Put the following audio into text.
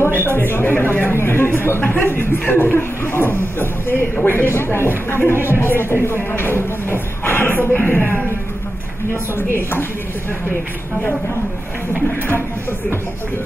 Osoby, które niosą wieść, się traktuje.